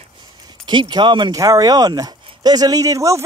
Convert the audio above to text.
Keep calm and carry on. There's a leaded Wilfred.